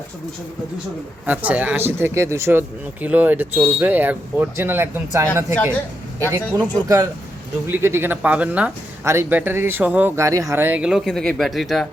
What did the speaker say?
100, 200 kilo, 200 kilo. আচ্ছা, 80 থেকে 200 kilo এটা চলবে, অরিজিনাল একদম চায়না থেকে। এটা কোনো প্রকার ডুপ্লিকেট এখানে পাবেন না। আর এই ব্যাটারি সহ গাড়ি হারায় গেলেও কিন্তু এই ব্যাটারিটা।